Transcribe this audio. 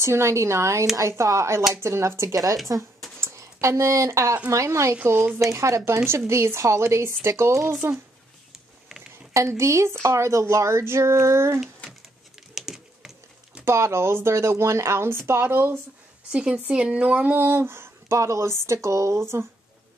$2.99. I thought I liked it enough to get it. And then at my Michael's, they had a bunch of these holiday stickles. And these are the larger bottles. They're the 1 ounce bottles. So you can see a normal bottle of stickles.